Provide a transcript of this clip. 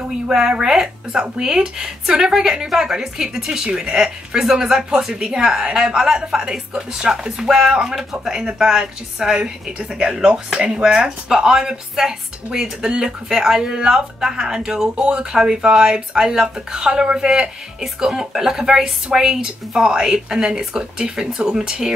You wear it. Is that weird? So whenever I get a new bag, I just keep the tissue in it for as long as I possibly can. I like the fact that it's got the strap as well. I'm going to pop that in the bag just so it doesn't get lost anywhere. But I'm obsessed with the look of it. I love the handle, all the Chloe vibes. I love the colour of it. It's got like a very suede vibe, and then it's got different sort of material.